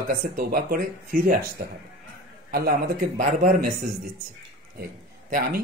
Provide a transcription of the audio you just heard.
কাছে তওবা করে ফিরে আসতে হবে। আল্লাহ আমাদেরকে বারবার মেসেজ দিচ্ছে। এই তাই আমি।